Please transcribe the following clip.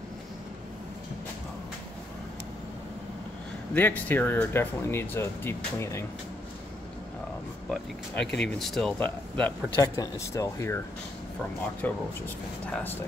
The exterior definitely needs a deep cleaning, but I could even still, that protectant is still here from October, which is fantastic.